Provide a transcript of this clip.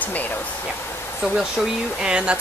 Tomatoes. Yeah. So we'll show you, and that's